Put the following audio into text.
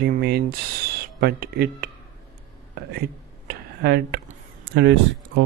Remains, but it at risk of.